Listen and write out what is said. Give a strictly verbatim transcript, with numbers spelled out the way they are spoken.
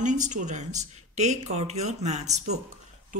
Morning students, take out your maths book.